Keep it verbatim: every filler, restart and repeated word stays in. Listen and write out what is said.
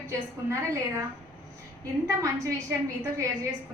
చేసుకున్నారా లేదా? ఇంత మంచి విషయాన్ని మీతో షేర్ చేసుకున్నాను.